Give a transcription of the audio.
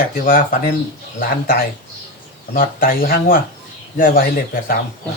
กที่ว่าฝันเห็นหลานตาย นอดตายอยู่ห้างว่า ยายว่าเห็นเลข83